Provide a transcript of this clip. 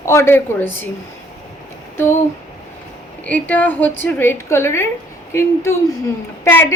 Order করেছি। তো এটা হচ্ছে রেড কালারের, কিন্তু প্যাডের।